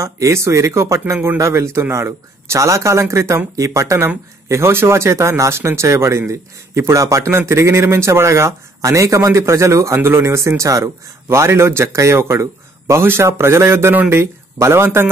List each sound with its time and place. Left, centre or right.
0.0 s speech: right